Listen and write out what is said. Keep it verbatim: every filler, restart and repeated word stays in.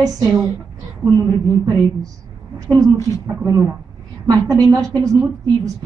Cresceu o número de empregos. Nós temos motivos para comemorar. Mas também nós temos motivos.